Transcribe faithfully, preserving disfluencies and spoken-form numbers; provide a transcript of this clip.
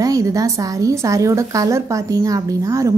இதுதான் சாரீ. சாரியோட கலர் பார்த்தீங்க அப்படின்னா ரொம்ப